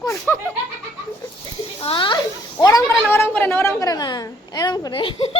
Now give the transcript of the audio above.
ওরম করে না, ওরম করে না, ওরম করে না, এরম করে।